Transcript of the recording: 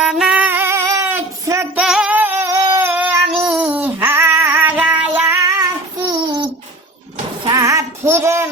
স্রোতে আমি হারায়াছি সাথীর।